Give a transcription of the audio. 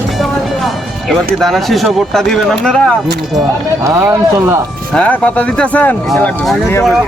এবার কি ধানের শীষ ভোটটা দিবেন আপনারা? হ্যাঁ, কথা দিতেছেন?